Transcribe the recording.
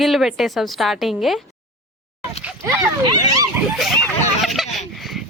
ఇల్లు పెట్టేసాం స్టార్టింగే.